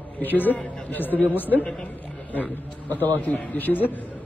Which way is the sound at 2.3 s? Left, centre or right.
Left.